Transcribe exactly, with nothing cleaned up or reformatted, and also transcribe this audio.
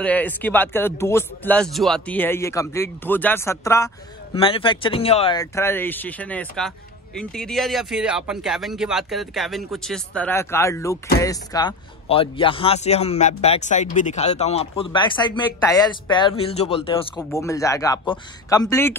इसकी बात करें दोस्त प्लस जो आती है, ये कंप्लीट दो हज़ार सत्रह मैन्युफैक्चरिंग है और अठारह रजिस्ट्रेशन है इसका। इंटीरियर या फिर अपन कैबिन की बात करें तो कैबिन कुछ इस तरह का लुक है इसका। और यहाँ से हम मैं बैक साइड भी दिखा देता हूँ आपको। तो बैक साइड में एक tyre spare wheel जो बोलते हैं उसको, वो मिल जाएगा आपको। कंप्लीट।